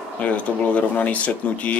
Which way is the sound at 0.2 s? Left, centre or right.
Left.